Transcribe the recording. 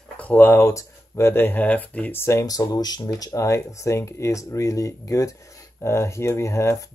Cloud, where they have the same solution, which I think is really good. Here we have